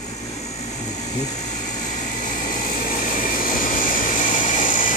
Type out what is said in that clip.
(no speech)